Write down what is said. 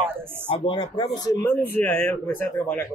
Agora, para você manusear ela, começar a trabalhar com